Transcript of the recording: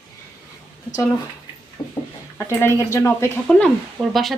তো চলো, আর টেলারিংয়ের জন্য অপেক্ষা করলাম। ওর বাসা।